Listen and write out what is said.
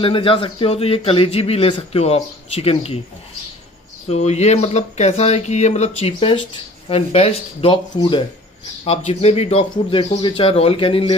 लेने जा सकते हो तो ये कलेजी भी ले सकते हो आप चिकन की। तो ये मतलब कैसा है कि ये मतलब cheapest and best dog food है। आप जितने भी डॉग फूड देखोगे, चाहे रॉयल कैनिन ले।